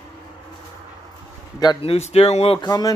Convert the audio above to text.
Got the new steering wheel coming.